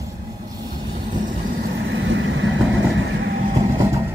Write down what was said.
(no speech)